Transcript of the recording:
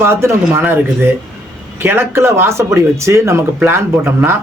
பார்த்து நமக்கு மனம் இருக்குது. கிழக்குல வாசப்படி வச்சு நமக்கு பிளான் போட்டோம்னா.